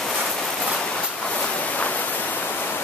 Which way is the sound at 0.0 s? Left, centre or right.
Centre.